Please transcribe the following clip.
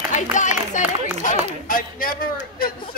I die inside every time. I've never been so.